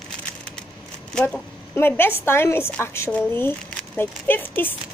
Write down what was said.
But my best time is actually like 50.